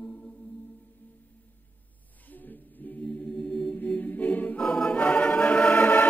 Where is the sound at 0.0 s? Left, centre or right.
Left.